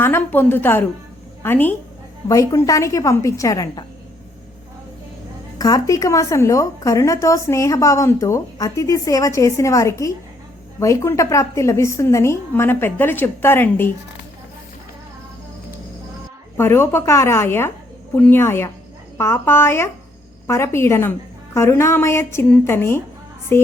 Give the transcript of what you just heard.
స్థానం పొందుతారు అని వైకుంఠానికి పంపించారంట. కార్తీక మాసంలో కరుణతో, స్నేహభావంతో అతిథి సేవ చేసిన వారికి వైకుంఠ ప్రాప్తి లభిస్తుందని మన పెద్దలు చెప్తారండి. పరోపకారాయ పుణ్యాయ పాపాయ పరపీడనం కరుణామయ చింతనే.